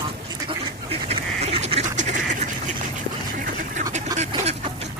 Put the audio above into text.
(no speech)